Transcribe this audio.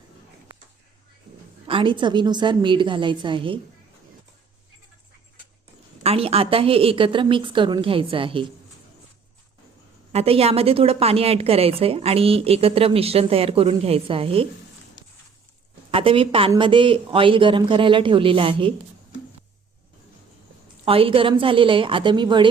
आणि चवीनुसार मीठ घालायचं आहे. आणि आता हे एकत्र मिक्स करून घ्यायचं आहे. आता यामध्ये थोडं पाणी ॲड करायचं आहे आणि एकत्र मिश्रण तयार करून घ्यायचं आहे. आता मी पॅनमध्ये ऑइल गरम करायला ठेवलेलं आहे. ऑइल गरम झालेलं आहे. आता मी वडे